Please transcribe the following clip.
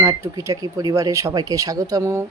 আমার টুকিটাকি পরিবারের সবাইকে স্বাগতম।